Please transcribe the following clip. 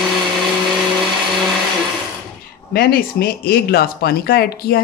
मैंने इसमें 1 गिलास पानी का ऐड किया।